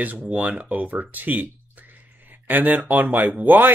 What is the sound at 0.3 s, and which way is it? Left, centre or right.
Speech, right.